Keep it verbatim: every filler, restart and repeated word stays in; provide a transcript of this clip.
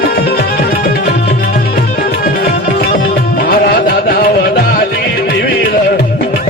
મારા દાદા વડાલી દેવી.